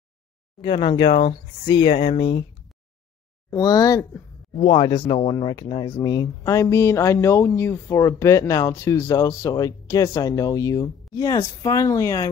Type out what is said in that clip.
Gonna go. See ya, Emmy. What? Why does no one recognize me? I mean, I known you for a bit now, Tuzo, so I guess I know you. Yes, finally I